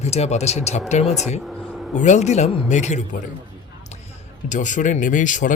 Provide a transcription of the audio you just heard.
ভেজা বাতাসের ঝাপটার মাঝে উড়াল দিলাম মেঘের উপরে। যশোরে নেমেই।